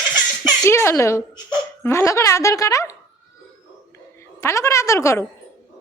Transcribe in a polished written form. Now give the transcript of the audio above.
কি হলো? ভালো করে আদর করো, ভালো করে আদর করো।